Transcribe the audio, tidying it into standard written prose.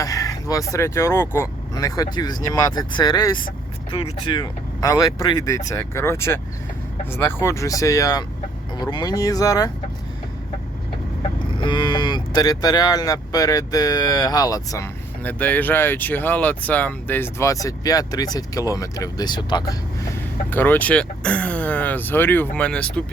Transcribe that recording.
23 року. Не хотів знімати цей рейс в Турцію, але прийдеться. Коротше, знаходжуся я в Румунії зараз. Територіально перед Галацем. Не доїжджаючи Галаца, десь 25-30 кілометрів, десь отак. Коротше, згорів в мене.